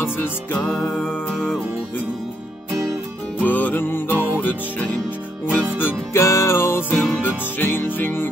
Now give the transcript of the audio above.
This girl who wouldn't go to change with the girls in the changing.